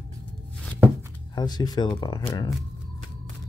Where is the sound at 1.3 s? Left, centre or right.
Centre.